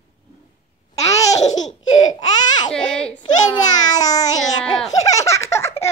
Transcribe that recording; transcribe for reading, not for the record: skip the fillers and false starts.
Hey! Hey! Jake, Get out of here! Get out.